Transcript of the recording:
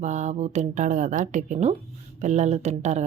బాబు తింటాడు కదా టిఫిను, పిల్లలు తింటారు.